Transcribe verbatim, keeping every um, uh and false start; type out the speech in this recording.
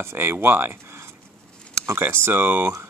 F A Y. Okay, so